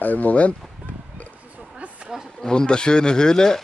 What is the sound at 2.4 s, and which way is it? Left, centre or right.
Speech, centre.